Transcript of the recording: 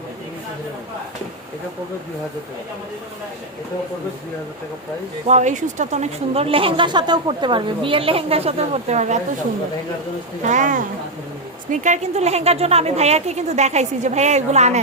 এটা পড়বে 2000 টাকা। এটাও পড়বে 2000 টাকা প্রাইস। ওয়াও, এই শুজটা তো অনেক সুন্দর, লেহেঙ্গার সাথেও পরতে পারবে, বিয়ের লেহেঙ্গার সাথেও পরতে পারবে, এত সুন্দর। হ্যাঁ, স্নিকার কিন্তু লেহেঙ্গার জন্য আমি ভাইয়াকে কিন্তু দেখাইছি যে ভাইয়া এগুলো আনেন।